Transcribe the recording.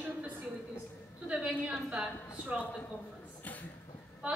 Facilities to the venue and back throughout the conference.